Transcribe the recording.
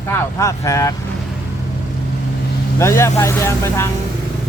9ท่าแขก แล้วแยกไฟแดงไปทาง